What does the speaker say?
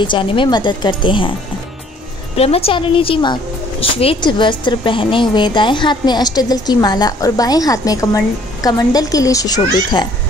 जाने में मदद करते हैं। ब्रह्मचारिणी जी माँ श्वेत वस्त्र पहने हुए दाएं हाथ में अष्टदल की माला और बाएं हाथ में कमंडल के लिए सुशोभित है।